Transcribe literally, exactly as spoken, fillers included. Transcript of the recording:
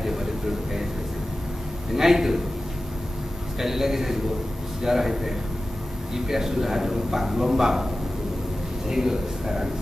Pada kedudukan yang selesa. Dengan itu, sekali lagi saya sebut sejarah G P F. G P F sudah ada empat gelombang sehingga sekarang.